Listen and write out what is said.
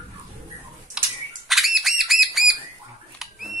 (no speech)